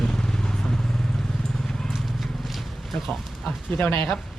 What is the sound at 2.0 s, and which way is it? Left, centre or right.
Horse, centre.